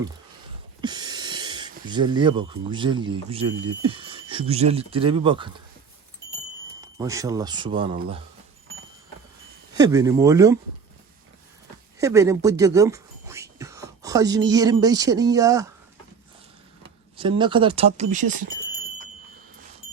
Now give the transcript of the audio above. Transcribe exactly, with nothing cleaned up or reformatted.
Güzelliğe bakın, güzelliğe, güzelliğe. Şu güzelliklere bir bakın. Maşallah, subhanallah. He benim oğlum. He benim bıcıgım. Hacını yerim ben senin ya. Sen ne kadar tatlı bir şeysin.